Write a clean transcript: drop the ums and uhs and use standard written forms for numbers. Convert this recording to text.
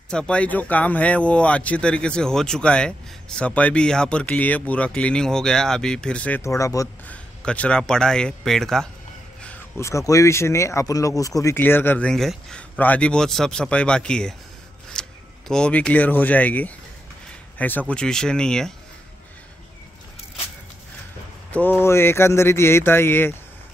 सफाई जो काम है वो अच्छी तरीके से हो चुका है। सफाई भी यहाँ पर क्लियर है, पूरा क्लीनिंग हो गया। अभी फिर से थोड़ा बहुत कचरा पड़ा है पेड़ का, उसका कोई विषय नहीं, अपन लोग उसको भी क्लियर कर देंगे। और आधी बहुत सब सफाई बाकी है तो वो भी क्लियर हो जाएगी, ऐसा कुछ विषय नहीं है। तो एकंदरीत यही था ये।